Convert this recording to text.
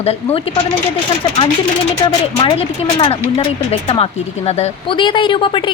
മുതൽ 115.5 മില്ലിമീറ്റർ വരെ മഴ ലഭിക്കുമെന്നാണ് മുന്നറിയിപ്പിൽ വ്യക്തമാക്കിയിരിക്കുന്നത്. പുതിയതായി രൂപപ്പെട്ടിരിക്കുന്ന